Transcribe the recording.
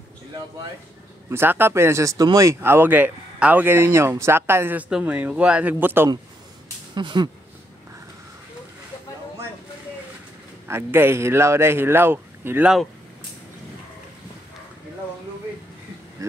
Hilaw boy. Musaka pa na siya sa tumoy. Awag eh. Awag eh ninyo. Musaka na siya sa tumoy. Mukuha sa butong. Agay, hilaw day, hilaw. Hilaw. Hilaw ang lubid.